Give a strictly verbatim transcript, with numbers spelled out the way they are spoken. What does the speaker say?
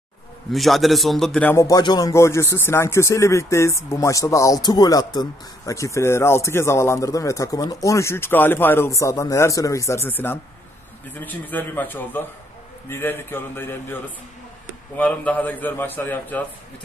Mücadele sonunda Dinamo Baco'nun golcüsü Sinan Köse ile birlikteyiz. Bu maçta da altı gol attın. Rakip fileleri altı kez havalandırdın ve takımın on üç üç galip ayrıldı sahadan. Neler söylemek istersin Sinan? Bizim için güzel bir maç oldu. Liderlik yolunda ilerliyoruz. Umarım daha da güzel maçlar yapacağız. Bütün